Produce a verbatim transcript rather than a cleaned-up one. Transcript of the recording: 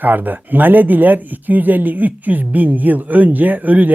Nalediler iki yüz elli üç yüz bin yıl önce ölüleri